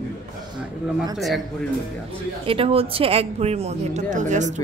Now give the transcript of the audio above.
হ্যাঁ, এগুলো মাত্র 1 ভরির মধ্যে আছে। এটা হচ্ছে 1 ভরির মধ্যে। এটা তো জাস্ট।